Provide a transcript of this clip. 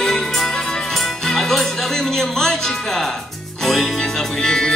А дочь вдовы мне мальчика, коль не забыли вы.